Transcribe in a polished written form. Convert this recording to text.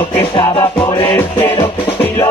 Que estaba por el cielo.